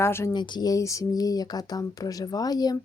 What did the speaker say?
Враження тієї сім'ї, яка там проживає.